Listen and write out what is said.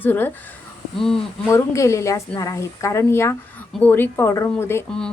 झुरळ मरून गेलेले असणार आहेत, कारण या बोरिक पावडरमध्ये.